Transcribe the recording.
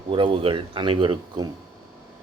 உறவுகள் அனைவருக்கும்.